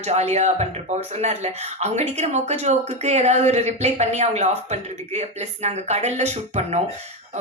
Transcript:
ஜாலியாக பண்ணிருப்போம். அவர் சொன்னார்ல, அவங்க அடிக்கிற மொக்க ஜோக்குக்கு ஏதாவது ஒரு ரிப்ளை பண்ணி அவங்கள ஆஃப் பண்ணுறதுக்கு. ப்ளஸ் நாங்கள் கடலில் ஷூட் பண்ணோம்.